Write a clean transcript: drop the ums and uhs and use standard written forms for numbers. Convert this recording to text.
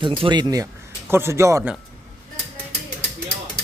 ถึงสุรินทร์เนี่ยโคตรสุดยอดน่ะ